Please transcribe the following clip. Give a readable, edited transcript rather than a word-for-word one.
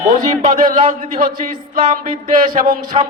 মুজিববাদের রাজনীতি হচ্ছে ইসলাম বিদ্বেষ এবং।